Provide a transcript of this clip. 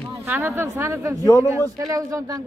Tanıdım, tanıdım. Yolumuz- Televizyondan.